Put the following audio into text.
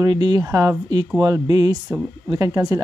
Already have equal base, so we can cancel.